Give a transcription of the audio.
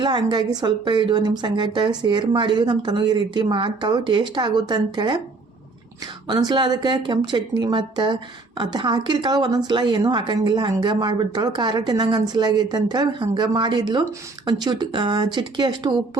ಹಂಗಾಗಿ ಸ್ವಲ್ಪ ವಿಡಿಯೋ ನಿಮ್ಮ ಸಂಗಟ ಶೇರ್ ಮಾಡಿದ್ದು. ನಮ್ಮ ತನು ಈ ರೀತಿ ಮಾಡ್ತಾಳು, ಟೇಸ್ಟ್ ಆಗುತ್ತೆ ಅಂಥೇಳಿ. ಒಂದೊಂದ್ಸಲ ಅದಕ್ಕೆ ಕೆಂಪು ಚಟ್ನಿ ಮತ್ತು ಮತ್ತು ಹಾಕಿರ್ತಾಳೆ, ಒಂದೊಂದ್ಸಲ ಏನೂ ಹಾಕಂಗಿಲ್ಲ, ಹಂಗೆ ಮಾಡಿಬಿಡ್ತಾಳೆ. ಖಾರ ತಿನ್ನಂಗೆ ಅನ್ಸಲಾಗೈತೆ ಅಂತೇಳಿ ಹಂಗೆ ಮಾಡಿದ್ಲು. ಒಂದು ಚಿಟ್ಕಿ ಅಷ್ಟು ಉಪ್ಪು.